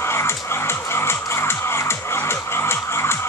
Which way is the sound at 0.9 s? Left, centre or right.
Left.